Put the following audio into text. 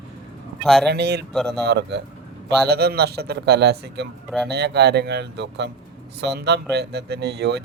ഭരണിയിൽ പിറന്നവർക്ക് പലതും നഷ്ടത്തിൽ കലാശിക്കും. പ്രണയകാര്യങ്ങളിൽ ദുഃഖം. സ്വന്തം പ്രയത്നത്തിന്.